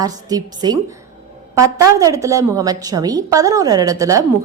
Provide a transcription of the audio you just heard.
அர்ஷ்தீப் சிங், 10வது இடத்துல முகமது ஷமி, 11வது இடத்துல.